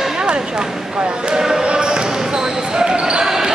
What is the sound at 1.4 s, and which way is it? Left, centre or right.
Basketball bounce, centre.